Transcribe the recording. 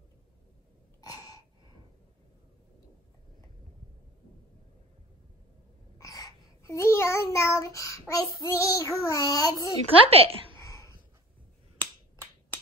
Do you know my secret? You clap it.